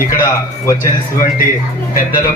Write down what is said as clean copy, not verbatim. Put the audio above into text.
ఇక్కడ వచ్చినటువంటి పెద్దలు.